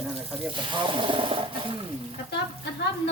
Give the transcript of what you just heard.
นั่นแหละเขาเรียกกระท่อม กระท่อม กระท่อม